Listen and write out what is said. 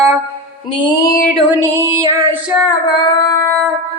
ನೀಡು ನೀ ಯಶವ.